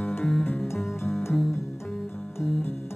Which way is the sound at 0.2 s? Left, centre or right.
Centre.